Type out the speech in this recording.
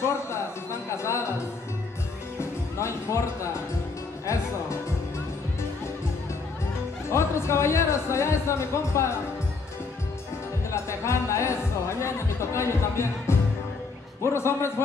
Importa si están casadas, no importa. Eso. Otros caballeros, allá está mi compa, el de la Tejana, eso. Ahí viene mi tocayo también. Puros hombres.